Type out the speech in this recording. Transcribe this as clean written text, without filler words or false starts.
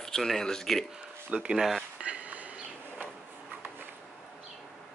For tuning in. Let's get it. Looking at.